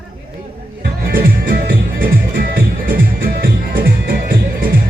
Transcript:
(no speech)